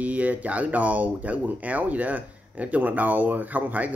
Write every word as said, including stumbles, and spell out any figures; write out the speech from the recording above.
Chở đồ, chở quần áo gì đó, nói chung là đồ không phải.